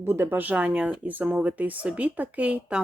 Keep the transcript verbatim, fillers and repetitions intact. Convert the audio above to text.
Буде бажання і замовити і собі такий. Там.